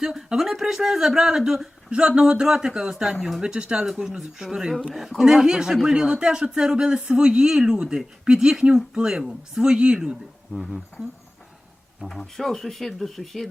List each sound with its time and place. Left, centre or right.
0.0 s speech: centre
1.9 s speech: centre
10.5 s speech: centre
12.0 s speech: centre